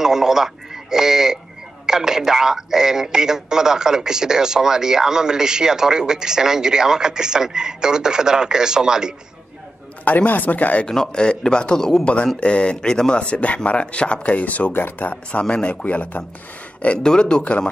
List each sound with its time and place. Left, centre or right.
0.0 s a man's voice: centre
10.0 s speech: left
10.9 s a man's voice: centre
12.0 s speech: left
12.9 s a man's voice: centre
13.2 s speech: left
14.7 s speech: left
15.4 s speech: left
15.7 s speech: left
17.0 s speech: left